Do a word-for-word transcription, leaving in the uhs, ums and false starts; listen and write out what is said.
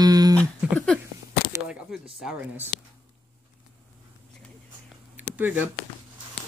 Feel like I through the sourness. Pretty good.